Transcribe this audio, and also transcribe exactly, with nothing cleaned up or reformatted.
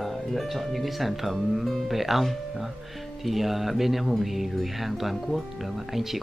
Lựa chọn những cái sản phẩm về ong đó thì uh, bên em Hùng thì gửi hàng toàn quốc đúng không ạ? Anh chị.